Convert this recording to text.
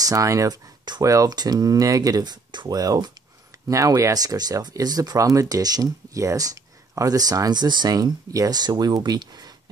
Sign of 12 to negative 12. Now we ask ourselves, is the problem addition? Yes. Are the signs the same? Yes. So we will be